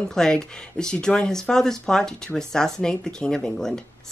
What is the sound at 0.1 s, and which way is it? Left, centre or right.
Speech, centre.